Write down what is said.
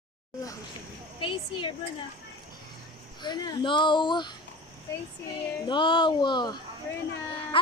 Face here, Bruna. Bruna. No. Face here. No. Bruna.